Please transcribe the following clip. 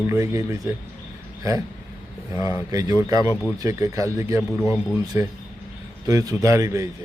રહી ગયેલી છે, હે હા, કંઈ જોડકામાં ભૂલ છે, કંઈ ખાલી જગ્યા પૂરવામાં ભૂલ છે, તો એ સુધારી લે છે.